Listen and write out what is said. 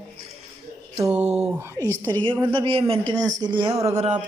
तो इस तरीके का मतलब ये मेंटेनेंस के लिए है। और अगर आप